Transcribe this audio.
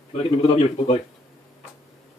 Merak etme, burada daha bir yemek var.